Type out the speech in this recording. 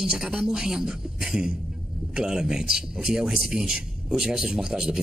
Gente acabar morrendo. Claramente. O que é o recipiente? Os restos mortais do